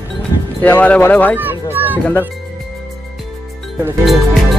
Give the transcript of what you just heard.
ये हमारे बड़े भाई सिकंदर।